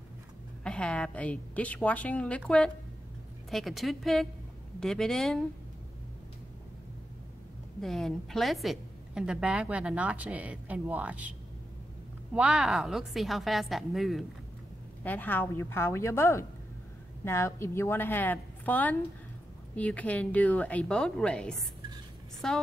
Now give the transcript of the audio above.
I have a dishwashing liquid. Take a toothpick, dip it in, then place it in the back where the notch is and watch. Wow, look, see how fast that moved. That's how you power your boat. Now, if you want to have fun, you can do a boat race. So